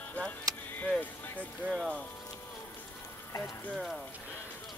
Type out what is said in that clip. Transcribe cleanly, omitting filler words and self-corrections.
Left. Good. Good girl. Good girl.